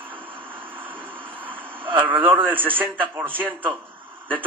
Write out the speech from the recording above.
Alrededor del 60% de